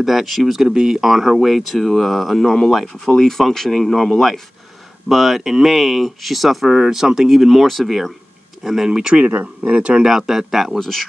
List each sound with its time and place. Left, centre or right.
0.0 s speech: centre
9.2 s speech: right
9.7 s speech: right
10.0 s speech: centre
10.8 s speech: centre